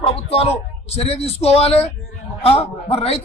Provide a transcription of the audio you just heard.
ప్రభుత్వాలు చర్య తీసుకోవాలి. మరి రైతు.